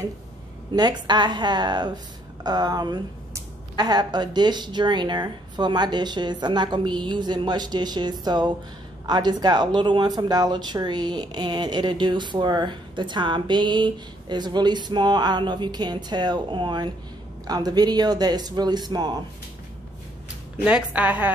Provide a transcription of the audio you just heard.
Next, I have a dish drainer for my dishes. I'm not going to be using much dishes, so I just got a little one from Dollar Tree, and it'll do for the time being. It's really small. I don't know if you can tell on the video that it's really small. Next, I